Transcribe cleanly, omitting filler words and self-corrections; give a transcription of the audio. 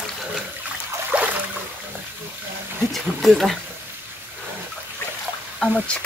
Çok güzel. Ama çık.